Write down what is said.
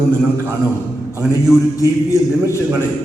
നിങ്ങൾ കാണും. അങ്ങനെ ഈ ഒരു ദിവ്യ നിമിഷങ്ങളെ.